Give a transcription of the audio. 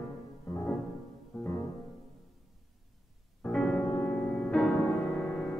(no speech)